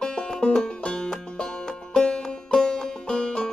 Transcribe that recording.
(no speech)